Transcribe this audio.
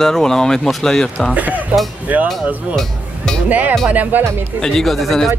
Rólam, amit most leírtál. Ja, az volt. Nem, hanem valamit. Egy igazi zenész.